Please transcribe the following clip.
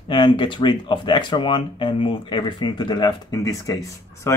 And get rid of the extra one and move everything to the left in this case. So